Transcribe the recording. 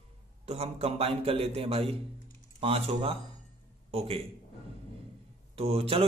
तो हम कंबाइन कर लेते हैं भाई, 5 होगा। ओके, तो चलो।